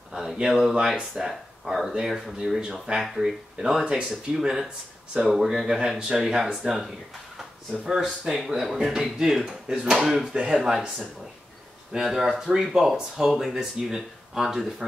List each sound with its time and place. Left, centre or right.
0.1 s a sound: centre
1.1 s speech: centre
3.0 s speech: centre
3.5 s speech: centre
7.9 s speech: centre
10.2 s speech: centre
11.9 s speech: centre